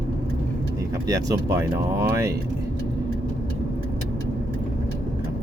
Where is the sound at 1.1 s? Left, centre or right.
Centre.